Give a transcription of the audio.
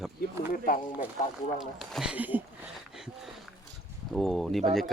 ยิบมึงได้ตังค์แบ่งตังค์กูบ้างนะ โอ้นี่บรรยากาศ